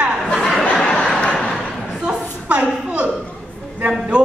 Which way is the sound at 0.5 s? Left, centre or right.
Centre.